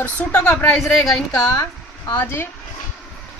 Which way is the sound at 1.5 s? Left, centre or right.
Left.